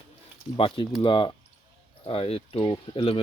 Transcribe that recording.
বাকিগুলা একটু এলোমেলো।